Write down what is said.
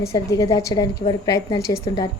సరే దిగదార్చడానికి వారు ప్రయత్నాలు చేస్తుంటారు.